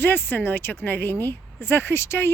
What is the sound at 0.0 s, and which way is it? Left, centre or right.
Speech, left.